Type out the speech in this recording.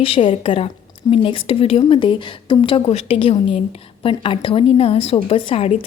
Share करा. मी next व्हिडिओमध्ये तुमच्या गोष्टी घेऊन येईन, पण आठवणीनं सोबत साडीचं.